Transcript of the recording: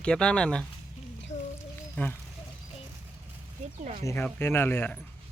เก็บทางนั้นนะ นี่ครับเพชรนาเรือ